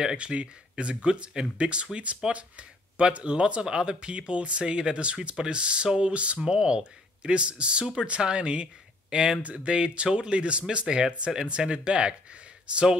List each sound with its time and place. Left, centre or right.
0.0 s speech: centre
7.8 s speech: centre
8.2 s speech: right
9.4 s speech: right